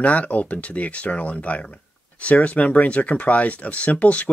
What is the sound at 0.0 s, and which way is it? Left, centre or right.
Speech, left.